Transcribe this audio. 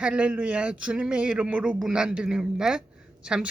할렐루야. 주님의 이름으로 문안드립니다. 잠시.